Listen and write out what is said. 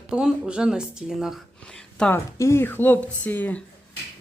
Картон уже на стінах. Так, і хлопці.